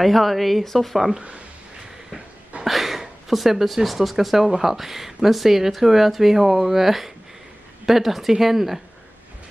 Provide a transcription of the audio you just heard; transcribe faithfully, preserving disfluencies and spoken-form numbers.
Här i soffan. För Sebbes syster ska sova här. Men Siri tror jag att vi har bäddat till henne.